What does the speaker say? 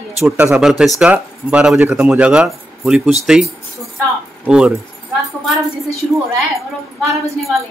छोटा सा व्रत है इसका, 12 बजे खत्म हो जाएगा होली पूजते ही। छोटा। और रात को 12 बजे से शुरू हो रहा है और अब 12 बजने वाले।